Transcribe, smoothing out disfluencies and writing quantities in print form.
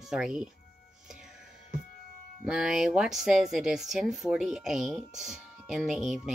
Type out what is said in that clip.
3. My watch says it is 10:48 in the evening.